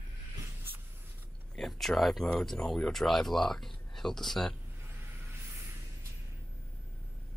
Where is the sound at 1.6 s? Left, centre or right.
Centre.